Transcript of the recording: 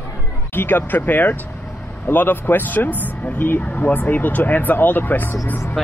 He got prepared a lot of questions and he was able to answer all the questions.